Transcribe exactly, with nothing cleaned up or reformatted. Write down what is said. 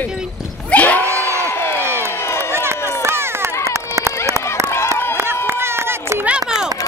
Kevin. ¡Buena pasada! ¡Buena jugada, Gachi! ¡Vamos!